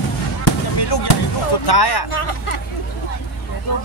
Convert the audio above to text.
จะมีลูกใหญ่ลูกสุดท้ายอ่ะ